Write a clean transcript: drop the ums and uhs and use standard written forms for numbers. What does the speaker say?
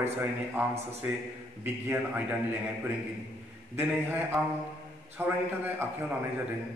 फरायसालिनि आं सासे बिगियान आयदानि लेङाइ फोरोंगिरि। दिनैहाय आं सावरायनो थाखाय आखायाव लानाय जादों।